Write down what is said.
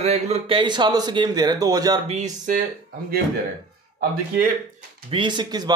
Regular कई सालों से गेम दे रहे हैं, 2020 से हम गेम दे रहे हैं। अब देखिए 20, 21,